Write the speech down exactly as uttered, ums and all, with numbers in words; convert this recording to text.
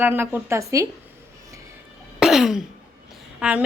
রান্না করতেছি। আর।